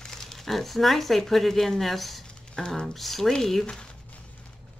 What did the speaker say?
And it's nice they put it in this sleeve.